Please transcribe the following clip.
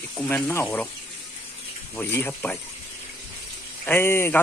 E comendo na hora, ó. Ih, rapaz. É,